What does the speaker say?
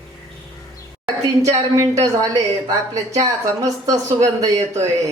3-4 मिनिटं झाले, आपल्या चहाचा मस्त सुगंध येतोय.